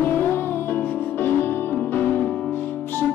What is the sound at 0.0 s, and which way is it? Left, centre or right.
Music, left.